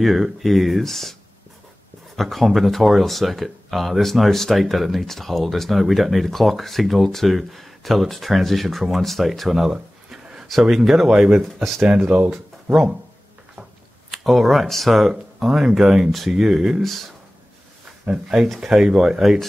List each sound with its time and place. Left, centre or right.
0.0 s speech: centre
2.1 s speech: centre
11.4 s speech: centre
11.9 s speech: right
14.1 s speech: centre
16.1 s speech: centre
16.3 s speech: centre
16.8 s speech: centre
18.6 s speech: centre